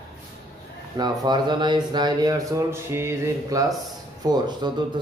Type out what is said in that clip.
Now Farzana is 9 years old. She is in class 4, চতুর্থ।